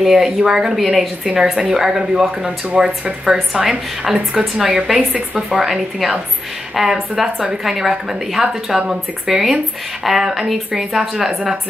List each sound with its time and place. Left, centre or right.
0.0 s speech: centre
4.9 s a woman's voice: right
5.5 s speech: centre